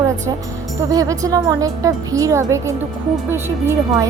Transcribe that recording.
করেছে। তো ভেবেছিলাম অনেকটা ভিড় হবে, কিন্তু খুব বেশি ভিড় হয়।